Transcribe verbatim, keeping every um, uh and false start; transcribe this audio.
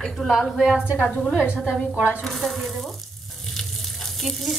একটু লাল হয়ে আসছে কাজুগুলো, এর সাথে আমি কড়াইশুঁটিটা দিয়ে দেবো, কিশমিশ।